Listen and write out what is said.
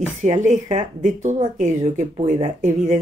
Y se aleja de todo aquello que pueda evidenciar.